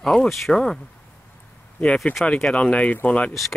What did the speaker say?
Oh, sure. Yeah, if you try to get on there, you'd more likely scare.